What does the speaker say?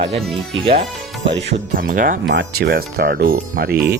నీతిగా పరిశుద్ధంగా మార్చివేస్తాడు. మరి.